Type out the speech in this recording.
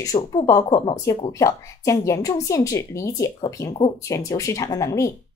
数不包括某些股票，将严重限制理解和评估全球市场的能力。